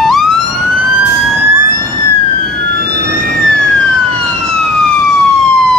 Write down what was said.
(no speech)